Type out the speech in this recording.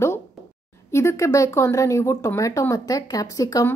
ಇದಕ್ಕೆ ಬೇಕು ಅಂದರೆ ನೀವು ಟೊಮೆಟೊ ಮತ್ತು ಕ್ಯಾಪ್ಸಿಕಮ್.